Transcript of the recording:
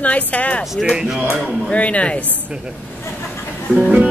Nice hat. You look No, I don't mind. very nice.